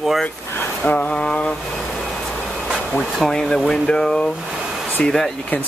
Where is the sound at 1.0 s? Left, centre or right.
Centre.